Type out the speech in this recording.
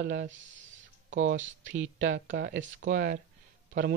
Plus cos theta का square.